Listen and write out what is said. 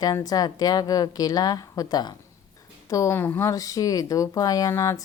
त्यांचा त्याग केला होता. तो महर्षी द्वैपायनाचा.